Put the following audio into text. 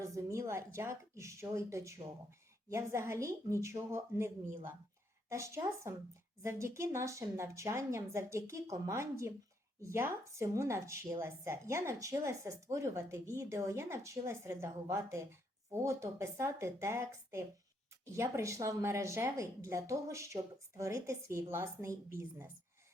Розуміла, як і що і до чого. Я взагалі нічого не вміла. Та з часом, завдяки нашим навчанням, завдяки команді, я всьому навчилася. Я навчилася створювати відео, я навчилась редагувати фото, писати тексти. Я прийшла в мережевий для того, щоб створити свій власний бізнес.